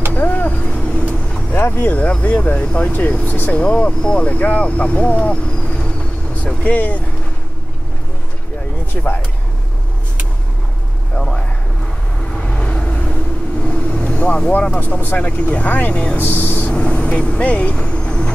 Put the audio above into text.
É a vida, é a vida. Então a gente, sim senhor, pô, legal, tá bom, não sei o que. E aí a gente vai. É ou não é? Então agora nós estamos saindo aqui de Hyannis, Cape May.